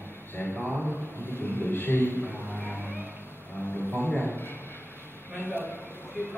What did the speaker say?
Sẽ có những cái chủng tử si được phóng ra. When the